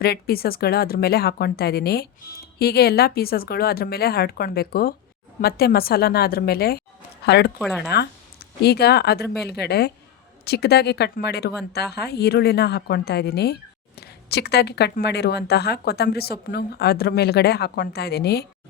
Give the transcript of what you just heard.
Bread ಪೀಸಸ್ಗಳು ಅದ್ರ ಮೇಲೆ ಹಾಕ್ಕೊಳ್ತಾ ಇದ್ದೀನಿ. ಹೀಗೆ ಎಲ್ಲ ಪೀಸಸ್ಗಳು ಅದ್ರ ಮೇಲೆ ಹರಡ್ಕೊಳ್ಬೇಕು. ಮತ್ತು ಮಸಾಲಾನ ಅದ್ರ ಮೇಲೆ ಹರಡ್ಕೊಳ್ಳೋಣ. ಈಗ ಅದ್ರ ಮೇಲ್ಗಡೆ ಚಿಕ್ಕದಾಗಿ ಕಟ್ ಮಾಡಿರುವಂತಹ ಈರುಳ್ಳಿನ ಹಾಕ್ಕೊಳ್ತಾ ಇದ್ದೀನಿ. ಚಿಕ್ಕದಾಗಿ ಕಟ್ ಮಾಡಿರುವಂತಹ ಕೊತ್ತಂಬರಿ ಸೊಪ್ಪನ್ನು ಅದ್ರ ಮೇಲ್ಗಡೆ ಹಾಕ್ಕೊಳ್ತಾ ಇದ್ದೀನಿ.